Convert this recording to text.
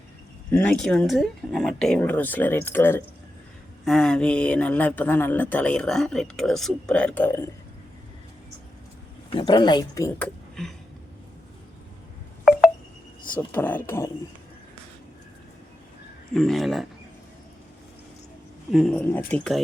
இன்னைக்கு வந்து நம்ம டேபிள் ரோஸில் ரெட் கலர் நல்லா இப்போ தான் நல்லா தலையிடுறா. ரெட் கலர் சூப்பராக இருக்கா பாருங்க. அப்புறம் லைட் பிங்க் சூப்பராக இருக்கா பாருங்க. மேலே அத்திக்காய்.